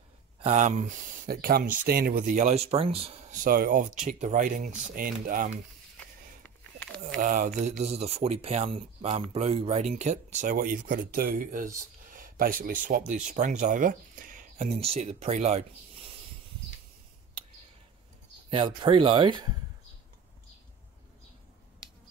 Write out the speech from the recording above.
It comes standard with the yellow springs, so I've checked the ratings, and this is the 40 pound blue rating kit. So what you've got to do is basically swap these springs over and then set the preload. Now the preload